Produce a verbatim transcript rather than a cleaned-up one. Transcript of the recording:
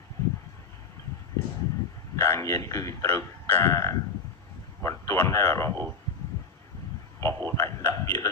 ការងារនេះគឺត្រូវការបន្ទាន់ហើយបាទបងប្អូនបងប្អូនអាចដាក់ពាក្យទៅ។